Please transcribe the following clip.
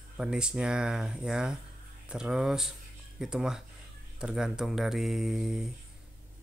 Penisnya ya. Terus itu mah tergantung dari.